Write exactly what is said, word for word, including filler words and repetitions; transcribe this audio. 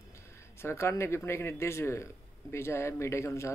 सरकार ने भी अपना एक निर्देश भेजा है मीडिया के अनुसार।